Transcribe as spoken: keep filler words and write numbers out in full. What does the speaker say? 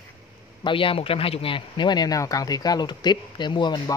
Bao giá một trăm hai mươi ngàn. Nếu anh em nào cần thì cứ alo trực tiếp để mua mình.